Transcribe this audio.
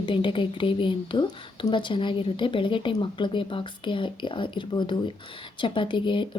ಬೆಂಡೆಕಾಯಿ ಗ್ರೇವಿ ಅಂತೂ ತುಂಬ ಚೆನ್ನಾಗಿರುತ್ತೆ. ಬೆಳಗ್ಗೆ ಟೈಮ್ ಮಕ್ಳಿಗೆ ಬಾಕ್ಸ್ಗೆ ಇರ್ಬೋದು, ಚಪಾತಿಗೆ.